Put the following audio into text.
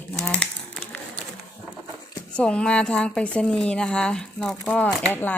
นะคะ ส่งมาทางไปรษณีย์นะคะ เราก็ add ไลน์